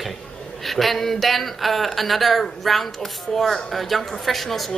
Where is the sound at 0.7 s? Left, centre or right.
Centre.